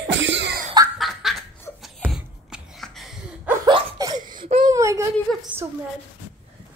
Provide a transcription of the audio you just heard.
Oh my god, you got so mad.